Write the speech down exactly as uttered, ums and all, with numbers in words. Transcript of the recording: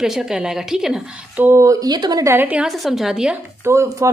Pressure कहलाएगा, ठीक है ना। तो ये तो मैंने डायरेक्ट यहाँ से समझा दिया। तो फॉर।